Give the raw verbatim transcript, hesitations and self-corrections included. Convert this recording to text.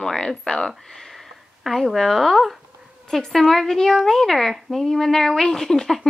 More. So I will take some more video later, maybe when they're awake again.